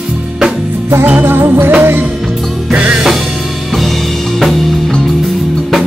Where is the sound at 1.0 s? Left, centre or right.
Right.